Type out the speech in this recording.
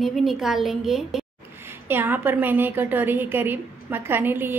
भी निकाल लेंगे। यहाँ पर मैंने एक कटोरी के करीब मखाने लिए।